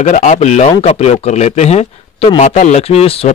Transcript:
अगर आप लौंग का प्रयोग कर लेते हैं तो माता लक्ष्मी